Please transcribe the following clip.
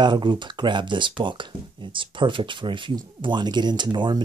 Battle Group, grab this book. It's perfect for if you want to get into Normandy.